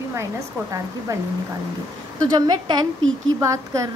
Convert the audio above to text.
Minus cot R की value निकालेंगे। तो जब मैं tan P की बात कर